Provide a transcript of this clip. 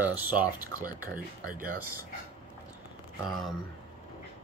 A soft click, I guess.